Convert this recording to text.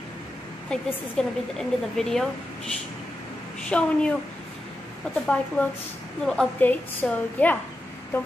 I think this is going to be the end of the video. Just showing you what the bike looks, little update. So yeah, don't